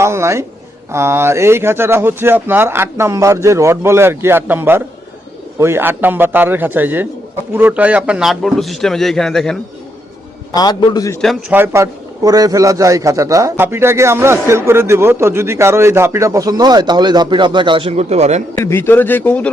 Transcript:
নাই। আর এই খাঁচাটা হচ্ছে আপনার 8 নাম্বার যে রড বলে আর কি, 8 নাম্বার, ওই 8 নাম্বার তারের খাঁচাই যে পুরোটাই আপনার নাট বল্টু সিস্টেমে, যে এখানে দেখেন 8 বল্টু সিস্টেম, 6 পার্ট করে ফেলা যায় খাঁচাটা। ধাপিটাকে আমরা সেল করে দেব। তো যদি কারো এই ধাপিটা পছন্দ হয় তাহলে এই ধাপিটা আপনার কালেকশন করতে পারেন। এর ভিতরে যে কবুতর।